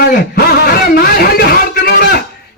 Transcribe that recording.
ಹಾ, ಹಾ. ನಾ ಹೆಂಗ ಹಾಡ್ತೀನಿ ನೋಡ.